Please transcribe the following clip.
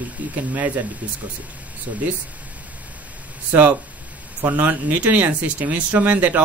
You can measure the viscosity. So for non-Newtonian system, instrument that